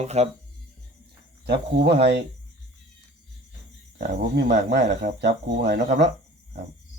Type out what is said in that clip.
ครับ จับคู่มาให้ ก็บ่มีมากมายหรอกครับ จับคู่มาให้เนาะครับเนาะครับ